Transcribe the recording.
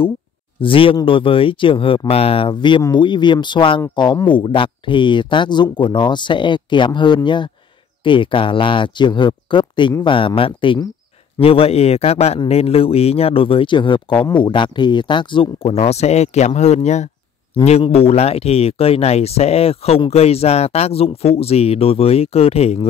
Riêng đối với trường hợp mà viêm mũi, viêm xoang có mủ đặc thì tác dụng của nó sẽ kém hơn nhé, kể cả là trường hợp cấp tính và mãn tính. Như vậy các bạn nên lưu ý nhá, đối với trường hợp có mủ đặc thì tác dụng của nó sẽ kém hơn nhá. Nhưng bù lại thì cây này sẽ không gây ra tác dụng phụ gì đối với cơ thể người.